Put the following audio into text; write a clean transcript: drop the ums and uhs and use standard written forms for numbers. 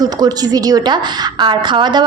Shoot করছি ভিডিওটা। আর খাওয়া দাওয়া।